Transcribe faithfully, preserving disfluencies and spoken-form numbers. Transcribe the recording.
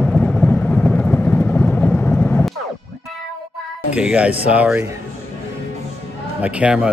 Okay, guys, sorry. My camera.